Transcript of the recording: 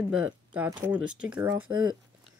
But I tore the sticker off of it.